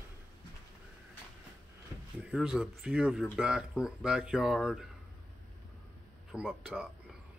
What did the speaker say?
And here's a view of your backyard from up top.